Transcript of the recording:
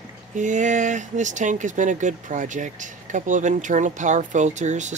Yeah, this tank has been a good project. A couple of internal power filters, a